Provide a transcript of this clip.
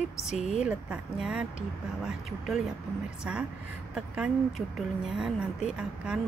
Deskripsi letaknya di bawah judul ya pemirsa. Tekan judulnya, nanti akan